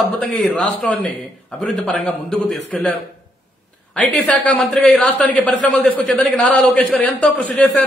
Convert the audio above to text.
అద్భుతంగా ఈ రాష్ట్రాన్ని అభివృద్ధి పరంగా ముందుకు తీసుకెళ్లారు. IT శాఖ మంత్రిగా ఈ రాష్ట్రానికి పరిశ్రమలు తీసుకొచ్చేదానికి నారా లోకేష్ గారు ఎంతో కృషి చేశారు.